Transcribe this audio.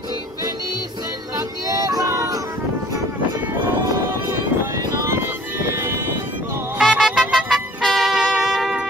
Feliz en la tierra, muy bueno lo siento.